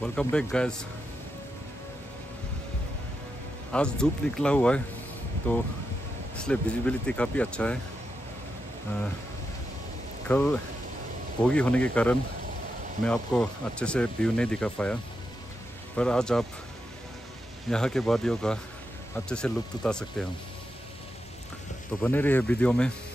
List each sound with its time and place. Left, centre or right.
0.0 s speech: centre
3.7 s speech: centre
10.2 s speech: centre
16.0 s speech: centre
17.6 s speech: centre
22.0 s speech: centre